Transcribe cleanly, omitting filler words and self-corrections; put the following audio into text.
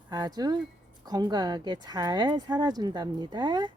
아주 건강하게 잘 살아준답니다.